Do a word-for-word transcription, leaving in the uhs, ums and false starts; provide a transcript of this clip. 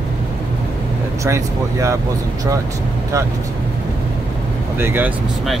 The transport yard wasn't touched. Touched. Oh, there you go, some smashed.